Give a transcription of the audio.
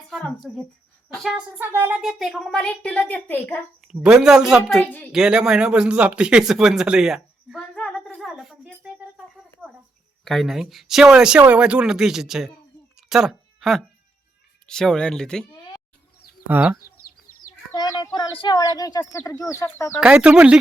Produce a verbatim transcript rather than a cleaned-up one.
हरामचं घेत शासन सगळ्याला देतंय का मग मला एकटीला देतंय का? बंद झालं हप्ते. पाहिजे. गेल्या महिन्यापासून तुझं हप्ते यायचं बंद झालं या. बंद झालं तर झालं, पण देतंय तर का खरं सोडा. काही नाही, शेवळ्या शेवळ्या वाईट उन्हात द्यायची इच्छा आहे. चला हा, शेवळ्या आणली ते. हा. काय नाही, कोणाला शेवाळ्या घ्यायच्या असल्या तर घेऊ शकता का? काय तर म्हणली.